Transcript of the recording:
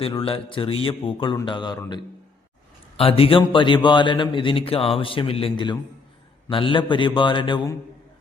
ചെറിയ പൂക്കളുണ്ടാകാറുണ്ട്. അധികം പരിപാലനം ഇതിനിക്ക് ആവശ്യമില്ലെങ്കിലും നല്ല പരിപാലനവും.